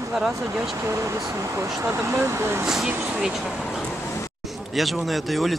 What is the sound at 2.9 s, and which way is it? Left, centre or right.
Speech, right.